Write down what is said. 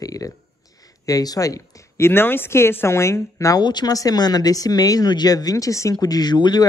E é isso aí. E não esqueçam, hein? Na última semana desse mês, no dia 25 de julho,